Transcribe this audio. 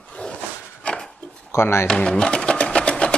Con này thì.